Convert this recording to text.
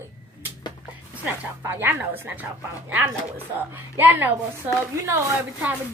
It's not your fault. Y'all know it's not your fault. Y'all know what's up. Y'all know what's up. You know every time.